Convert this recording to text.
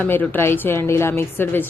మీరు ట్రై చేయండి. ఇలా మిక్స్డ్.